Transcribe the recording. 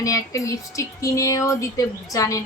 মানে একটা লিপস্টিক কিনেও দিতে জানে না।